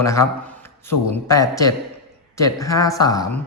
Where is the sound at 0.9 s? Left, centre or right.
Left.